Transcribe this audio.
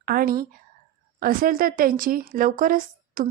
आणि असेल तर त्यांची लवकरच.